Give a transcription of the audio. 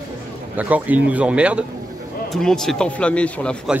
D'accord? Il nous emmerde. Tout le monde s'est enflammé sur la phrase.